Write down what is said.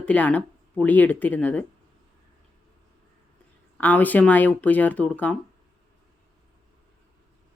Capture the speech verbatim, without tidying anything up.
ത്തിലാണ് പുളി എടുത്തിരുന്നത്. ആവശ്യമായ ഉപ്പ് ചേർത്ത് കൊടുക്കാം.